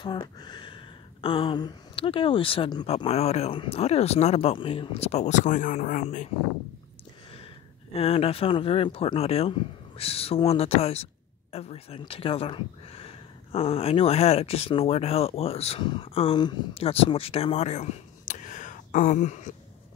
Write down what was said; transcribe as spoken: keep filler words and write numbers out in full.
Far. Um, like I always said about my audio, audio is not about me, it's about what's going on around me. And I found a very important audio. This is the one that ties everything together. Uh, I knew I had it, just didn't know where the hell it was. Um, I got so much damn audio. Um,